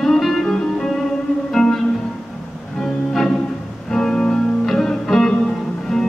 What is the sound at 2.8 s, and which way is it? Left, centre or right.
Music, centre.